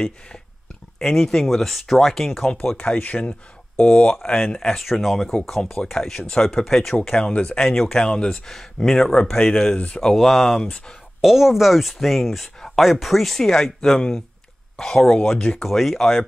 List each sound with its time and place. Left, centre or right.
0.9 s speech: centre
2.8 s speech: left
3.7 s speech: centre
6.6 s speech: centre
7.1 s speech: centre
8.5 s speech: centre
9.8 s speech: left
10.0 s speech: centre
11.1 s speech: centre